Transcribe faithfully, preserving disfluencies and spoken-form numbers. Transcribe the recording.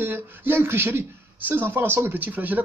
Il y a eu tricherie. Ces enfants-là sont mes petits frères. Je les